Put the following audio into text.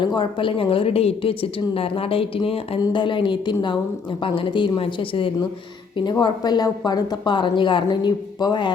കുഴപ്പമില്ല, ഞങ്ങളൊരു ഡേറ്റ് വെച്ചിട്ടുണ്ടായിരുന്നു. ആ ഡേറ്റിന് എന്തായാലും അനിയത്തി ഉണ്ടാവും. അപ്പം അങ്ങനെ തീരുമാനിച്ച് വെച്ചതായിരുന്നു. പിന്നെ കുഴപ്പമില്ല, ഉപ്പാട് പറഞ്ഞു. കാരണം ഇനി ഇപ്പോൾ.